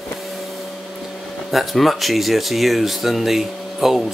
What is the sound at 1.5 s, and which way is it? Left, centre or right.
Speech, centre.